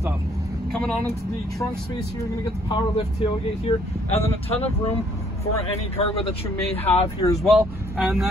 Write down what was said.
Stuff. Coming on into the trunk space here, you're gonna get the power lift tailgate here, and then a ton of room for any cargo that you may have here as well. And then